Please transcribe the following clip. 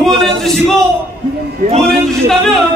후원해 주시고 후원해 주신다면.